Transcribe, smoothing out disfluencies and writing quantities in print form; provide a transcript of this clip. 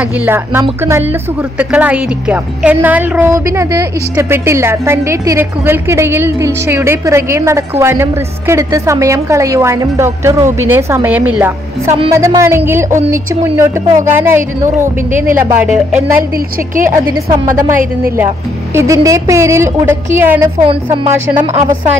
ആകില്ല, നമുക്ക് നല്ല സുഹൃത്തുക്കളായിരിക്കാം. എന്നാൽ റോബിൻ അത് ഇഷ്ടപ്പെട്ടില്ല. തന്റെ തിരക്കുകൾക്കിടയിൽ ദിൽഷയുടെ പിറകെ നടക്കുവാനും റിസ്ക് എടുത്ത് സമയം കളയുവാനും ഡോക്ടർ റോബിന് സമയമില്ല. സമ്മതമാണെങ്കിൽ ഒന്നിച്ചു മുന്നോട്ട് പോകാനായിരുന്നു റോബിന്റെ നിലപാട്. എന്നാൽ ദിൽഷയ്ക്ക് അതിന് സമ്മതമായിരുന്നില്ല. ഇതിന്റെ പേരിൽ ഉടക്കിയാണ് ഫോൺ സംഭാഷണം അവസാനിച്ചത്.